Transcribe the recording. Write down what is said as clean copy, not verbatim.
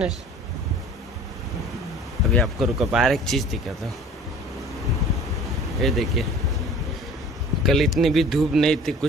अभी आपको रुको बाहर एक चीज़ दिखाता हूँ। ये देखिए, कल इतनी भी धूप नहीं थी, कुछ।